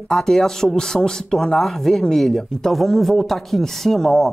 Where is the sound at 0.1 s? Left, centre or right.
Centre.